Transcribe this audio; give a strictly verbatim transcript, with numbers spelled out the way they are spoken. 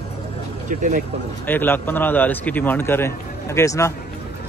चिट्टे ने एक पंद्रह। एक लाख पंद्रह हज़ार इसकी डिमांड कर रहे हैं। अगे इसना?